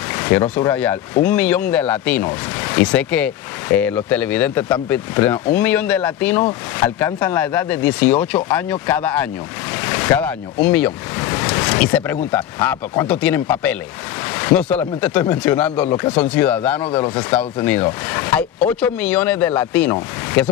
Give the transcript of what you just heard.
Quiero subrayar, 1 millón de latinos. Y sé que los televidentes están pidiendo, 1 millón de latinos alcanzan la edad de 18 años cada año. Cada año, 1 millón. Y se pregunta, ah, pues ¿cuántos tienen papeles? No solamente estoy mencionando los que son ciudadanos de los Estados Unidos. Hay 8 millones de latinos que son